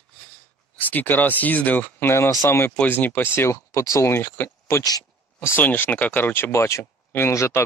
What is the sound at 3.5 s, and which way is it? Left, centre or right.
Speech, left.